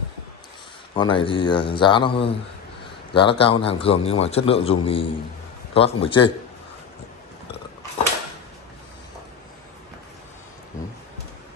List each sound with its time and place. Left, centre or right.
0.9 s a man's voice: centre